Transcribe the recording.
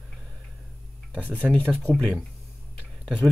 Das ist ja nicht das Problem. Das würde